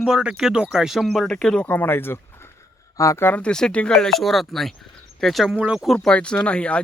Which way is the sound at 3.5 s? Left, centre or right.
Centre.